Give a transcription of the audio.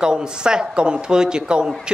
កូនសេះកុំធ្វើជាកូន។